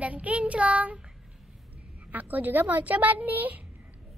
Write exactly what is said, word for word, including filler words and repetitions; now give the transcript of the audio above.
Dan kinclong. Aku juga mau coba nih.